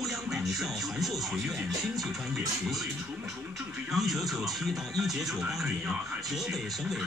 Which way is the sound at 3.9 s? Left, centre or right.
Centre.